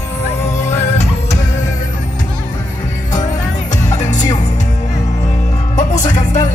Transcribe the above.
Atención, vamos a cantar.